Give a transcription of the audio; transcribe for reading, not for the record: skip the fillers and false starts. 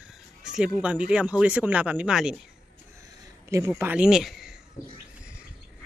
ꯂꯦꯕꯨ ꯄꯥꯝꯕꯤꯒ ꯌꯥꯝ ꯍꯧꯔꯦ꯫ ꯁꯤ ꯀꯣꯝꯂꯥ ꯄꯥꯝꯕꯤ ꯃꯥꯜꯂꯤꯅꯦ꯫ ꯂꯦꯕꯨ ꯄꯥꯜꯂꯤꯅꯦ꯫